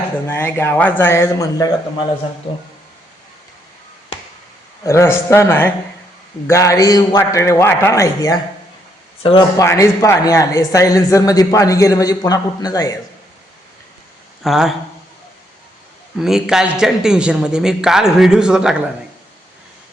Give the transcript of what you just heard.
घातलं नाही. गावात जायचं म्हणलं का तुम्हाला सांगतो, रस्ता नाही, गाडी वाटा वाटा नाही त्या, सगळं पाणीच पाणी आले. सायलेन्सरमध्ये पाणी गेलं म्हणजे पुन्हा कुठनं जायचं? हा, मी कालच्या टेन्शनमध्ये मी काल व्हिडिओसुद्धा टाकला नाही.